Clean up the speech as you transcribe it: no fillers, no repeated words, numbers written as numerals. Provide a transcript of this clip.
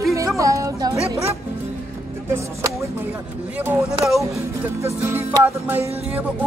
Come on. Rip, rip. Dit is hoe ek my lewe onderhou. Dit is hoe die Vader my lewe.